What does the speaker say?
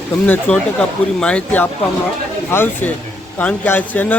તમને 100% પૂરી માહિતી આપવામાં આવશે, કારણ કે આ ચેનલ.